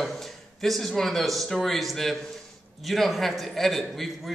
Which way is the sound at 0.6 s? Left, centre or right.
Centre.